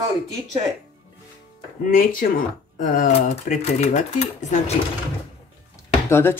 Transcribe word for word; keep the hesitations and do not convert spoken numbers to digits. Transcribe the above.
Soli tiče, nećemo uh, preterivati, znači dodat